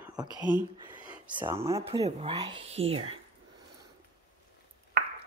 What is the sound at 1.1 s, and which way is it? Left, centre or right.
Speech, centre.